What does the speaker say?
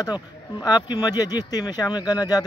हूँ। आपकी मर्जी है, जिस टीम में शामिल करना चाहते।